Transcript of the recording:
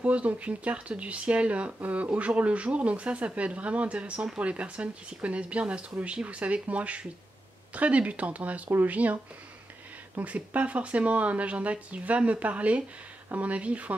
Propose donc une carte du ciel au jour le jour, donc ça peut être vraiment intéressant pour les personnes qui s'y connaissent bien en astrologie. Vous savez que moi je suis très débutante en astrologie, hein. Donc c'est pas forcément un agenda qui va me parler. À mon avis, il faut un